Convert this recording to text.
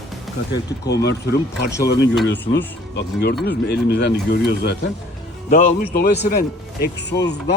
Katalitik konvertörün parçalarını görüyorsunuz. Bakın gördünüz mü? Elimizden de görüyoruz zaten. Dağılmış. Dolayısıyla egzozdan